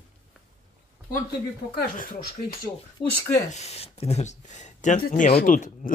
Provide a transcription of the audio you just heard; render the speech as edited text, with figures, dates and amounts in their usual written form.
Вон тобі покажу трошки і все. Узьке. Ні, отут.